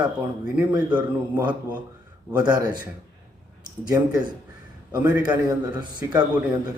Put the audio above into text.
પણ વિનિમય દરનું મહત્ત્વ વધારે છે. જેમ કે અમેરિકાની અંદર શિકાગોની અંદર.